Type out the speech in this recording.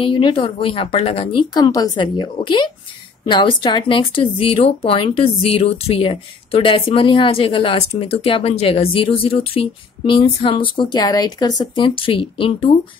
Unit और वो यहाँ पर लगानी कंपलसरी है। Okay, now start next 0.03 है तो डेसिमल यहाँ आ जाएगा लास्ट में, तो क्या बन जाएगा 003। मीन्स हम उसको क्या राइट कर सकते हैं, 3 इंटू।